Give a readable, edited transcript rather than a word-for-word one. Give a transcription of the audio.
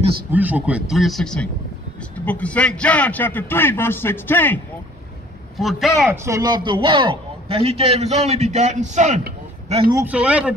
Read this real quick. 3 and 16. It's the book of St. John, chapter 3, verse 16. For God so loved the world that he gave his only begotten Son, that whosoever